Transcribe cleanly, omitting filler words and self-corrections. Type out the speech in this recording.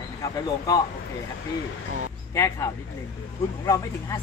นะครับแล้วโรงก็โอเค happy แก้ข่าวนิดนึงทุนของเราไม่ถึง